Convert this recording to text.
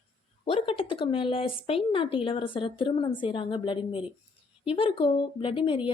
ஒரு கட்டத்துக்கு மேலே ஸ்பெயின் நாட்டு இளவரசரை திருமணம் செய்கிறாங்க பிளடி மேரி. இவருக்கோ பிளடி மேரியை